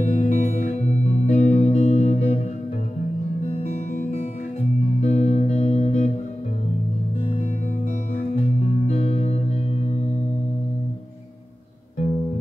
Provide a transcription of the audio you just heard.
(no speech)